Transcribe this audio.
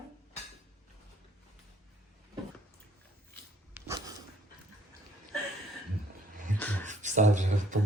Все вже.